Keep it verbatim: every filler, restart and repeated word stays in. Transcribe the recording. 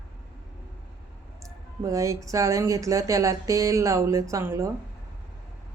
बघा, एक चाळण घेतलं, त्याला तेल लावलं चांगलं.